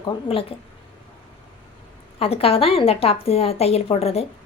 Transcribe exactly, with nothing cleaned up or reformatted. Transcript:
உங்களுக்கு. அதுக்காக தான் இந்த டாப் தையல் போடுறது.